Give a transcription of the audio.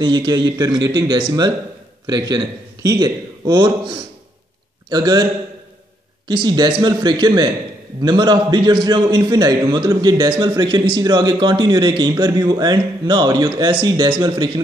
ये क्या है, ये terminating decimal fraction है, ठीक है। और अगर किसी डेसिमल फ्रैक्शन में number of digits जो है वो इन्फिनाइट हो, मतलब कि डेसिमल फ्रैक्शन इसी तरह आगे कंटिन्यू रहे, कहीं पर भी वो एंड ना हो रही हो, तो ऐसी डेसिमल फ्रैक्शन।